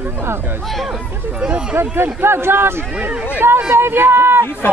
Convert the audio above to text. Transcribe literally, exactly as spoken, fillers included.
Oh. Good, good, good. Go, Josh. Go, Xavier!